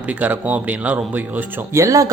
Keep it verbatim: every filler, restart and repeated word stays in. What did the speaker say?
எப்படி கறக்கும் அப்படின்லாம் ரொம்ப யோசிச்சோம். எல்லா.